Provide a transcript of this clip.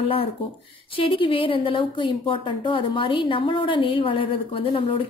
நல்லா இருக்கும். செடிக்கு வேர் எந்த அளவுக்கு இம்பார்ட்டண்ட்டோ அது மாதிரி நம்மளோட நெயில் வளர்றதுக்கு வந்து நம்மளோட